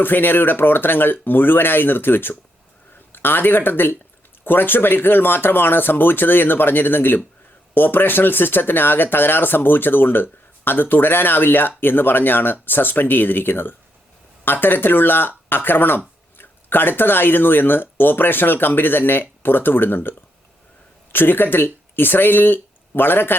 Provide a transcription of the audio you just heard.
റിഫൈനറിയുടെ പ്രവർത്തനങ്ങൾ മുഴുവനായി നിർത്തിവെച്ചു. ആദ്യഘട്ടത്തിൽ കുറച്ച് പരിക്കുകൾ മാത്രമാണ് സംഭവിച്ചത് എന്ന് പറഞ്ഞിരുന്നെങ്കിലും ഓപ്പറേഷണൽ സിസ്റ്റത്തിനാകെ തകരാറ് സംഭവിച്ചതുകൊണ്ട് അത് തുടരാനാവില്ല എന്ന് പറഞ്ഞാണ് സസ്പെൻഡ് ചെയ്തിരിക്കുന്നത്. അത്തരത്തിലുള്ള ആക്രമണം കടുത്തതായിരുന്നു എന്ന് ഓപ്പറേഷണൽ കമ്പനി തന്നെ പുറത്തുവിടുന്നുണ്ട്. ചുരുക്കത്തിൽ ഇസ്രയേലിൽ വളരെ.